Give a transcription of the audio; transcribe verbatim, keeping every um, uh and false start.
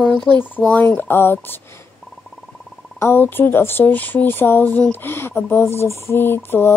Currently flying at altitude of thirty-three thousand above the flight level.